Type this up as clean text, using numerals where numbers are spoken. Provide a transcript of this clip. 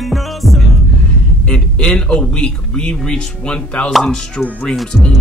And in a week, we reached 1,000 streams. Oh